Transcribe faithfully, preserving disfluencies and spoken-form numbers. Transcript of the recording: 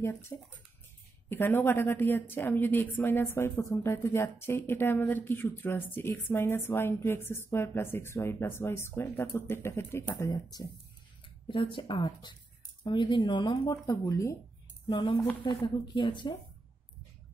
যাচ্ছে, এখানেও কাটাকাটি যাচ্ছে। আমি যদি x minus Y প্রথমটাতে যাচ্ছেই, এটা আমাদের কি সূত্র আসছে? X minus y into x square plus x y plus y square, তার প্রত্যেকটা ক্ষেত্রেই কাটা যাচ্ছে। এটা হচ্ছে আট। আমি যদি ন নম্বরটা বলি, ন নম্বরটায় দেখো কি আছে।